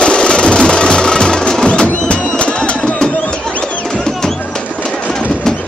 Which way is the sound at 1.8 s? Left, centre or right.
Left.